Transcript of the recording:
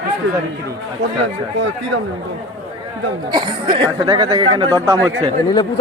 আচ্ছা, দেখা যাক এখানে দরদাম হচ্ছে।